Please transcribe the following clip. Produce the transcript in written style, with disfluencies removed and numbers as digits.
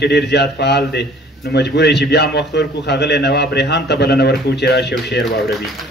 کې ډېر زیات فعال دی، نو مجبور یې چې بیا هم وخت ورکړو. ښاغلی نواب ریحان ته بلنه ورکوو چې راشي او شعر واوروي.